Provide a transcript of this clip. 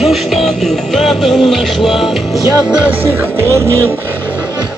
Ну что ты в этом нашла? Я до сих пор не.